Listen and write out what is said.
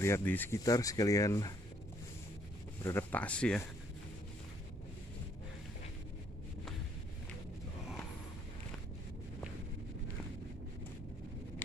Lihat di sekitar sekalian beradaptasi ya.